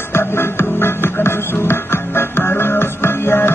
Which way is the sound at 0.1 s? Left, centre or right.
Left.